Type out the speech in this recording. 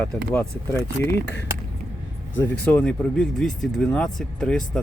23 рік. Зафіксований пробіг 212 300.